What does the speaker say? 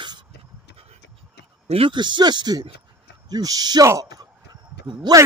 When you're consistent, you sharp, ready.